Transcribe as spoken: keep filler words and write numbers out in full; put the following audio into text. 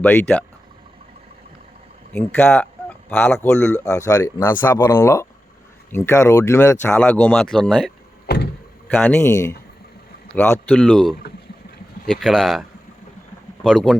బయట ఇంకా పాలకొల్లు, సారీ, నరసాపురంలో ఇంకా రోడ్ల మీద చాలా గోమాతలు ఉన్నాయి. కానీ రాత్రుళ్ళు ఇక్కడ పడుకుంటే.